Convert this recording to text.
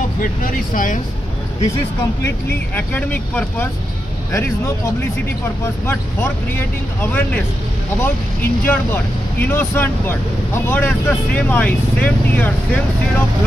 Of Veterinary Science. This is completely academic purpose. There is no publicity purpose, but for creating awareness about injured bird, innocent bird. A bird has the same eyes, same tears, same shade of blood.